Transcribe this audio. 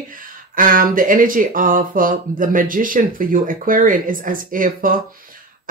The energy of the Magician for you, Aquarian, is as if